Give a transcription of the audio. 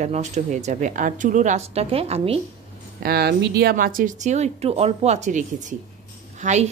নষ্ট হয়ে যাবে। আর চুলোর আঁচটাকে আমি মিডিয়াম আঁচের চেয়েও একটু অল্প আঁচে রেখেছি, হাই।